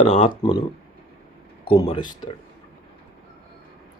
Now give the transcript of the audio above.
తన ఆత్మను కుమ్మరిస్తాడు.